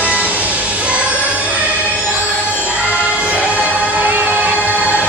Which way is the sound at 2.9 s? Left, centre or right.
Right.